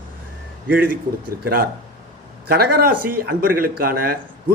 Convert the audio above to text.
எழுதி கொடுத்திருக்கிறார். கடகராசி அன்பர்களுக்கான குரு.